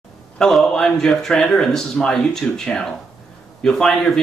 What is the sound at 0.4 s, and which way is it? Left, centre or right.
Speech, centre.